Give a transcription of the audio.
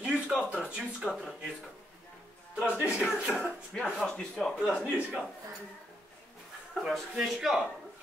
Traśnicka, Traśnicka, Traśnicka. Traśnicka. Mia Traśnicka. Traśnicka. Traśnicka.